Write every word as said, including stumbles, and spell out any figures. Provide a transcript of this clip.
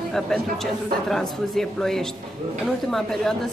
pentru Centrul de Transfuzie Ploiești. În ultima perioadă.